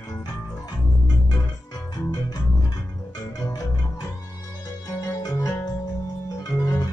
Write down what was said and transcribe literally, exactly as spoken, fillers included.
(no speech)